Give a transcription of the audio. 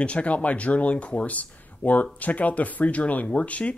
You can check out my journaling course or check out the free journaling worksheet.